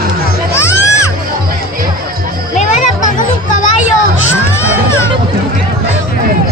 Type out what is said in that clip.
¡Me van a pagar un caballo!